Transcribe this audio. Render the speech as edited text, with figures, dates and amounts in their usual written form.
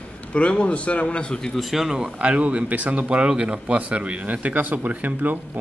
Probemos de usar alguna sustitución o algo empezando por algo que nos pueda servir. En este caso, por ejemplo,